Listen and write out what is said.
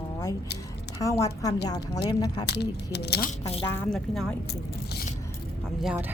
ถ้าวัดความยาวทั้งเล่มนะคะ พี่อีกทีนึงเนาะทางด้ามนะพี่เนาะอีกที ความยาว